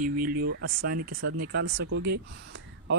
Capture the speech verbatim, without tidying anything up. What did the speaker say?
Value आसानी के साथ निकाल सकोगे। और।